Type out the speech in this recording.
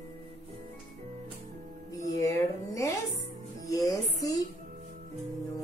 Viernes 19.